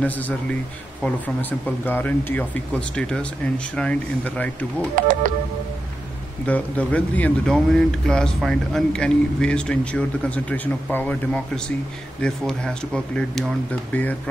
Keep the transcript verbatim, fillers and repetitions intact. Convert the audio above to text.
Necessarily follow from a simple guarantee of equal status enshrined in the right to vote. The, the wealthy and the dominant class find uncanny ways to ensure the concentration of power. Democracy, therefore, has to percolate beyond the bare.